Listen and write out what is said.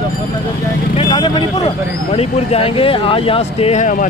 मणिपुर जाएंगे, आज यहाँ स्टे है हमारी।